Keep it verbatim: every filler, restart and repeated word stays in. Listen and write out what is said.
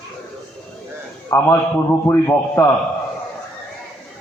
আমার পূর্বপুরী বক্তা।